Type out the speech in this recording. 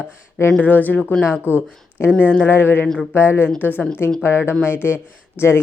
2 రోజులకు నాకు 822 రూపాయలు ఎంతో సంథింగ్ పడడం అయితే జరిగింది.